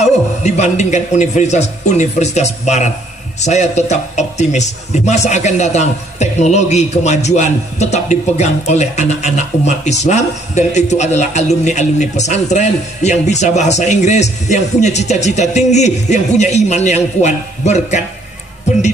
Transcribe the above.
Jauh dibandingkan universitas-universitas barat. Saya tetap optimis di masa akan datang teknologi kemajuan tetap dipegang oleh anak-anak umat Islam, dan itu adalah alumni-alumni pesantren yang bisa bahasa Inggris, yang punya cita-cita tinggi, yang punya iman yang kuat berkat pendidikan.